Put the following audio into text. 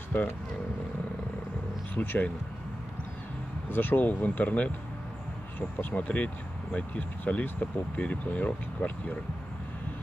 Случайно. Зашел в интернет, чтобы посмотреть, найти специалиста по перепланировке квартиры.